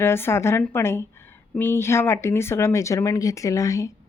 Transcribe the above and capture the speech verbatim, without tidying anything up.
साधारणपणे मी ह्या वाटीनी सगळं मेजरमेंट घेतलेलं आहे.